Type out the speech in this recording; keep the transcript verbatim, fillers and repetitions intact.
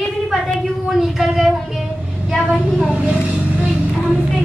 ये भी नहीं पता कि वो निकल गए होंगे या वहीं होंगे, तो हम इसका।